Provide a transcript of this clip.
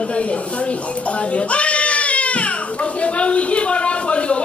Other leg, carry the other. Okay, when we give oral polio,